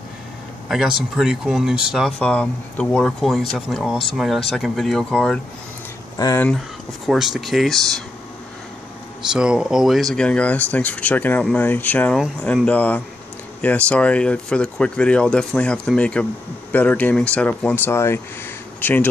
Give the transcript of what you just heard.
I got some pretty cool new stuff. The water cooling is definitely awesome. I got a second video card, and of course the case. So always, again guys, thanks for checking out my channel, and yeah, sorry for the quick video. I'll definitely have to make a better gaming setup once I change.